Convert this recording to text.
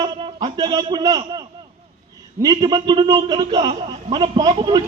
అంతేకాకుండా నీతిమంతుడును కనుక మన పాపములు.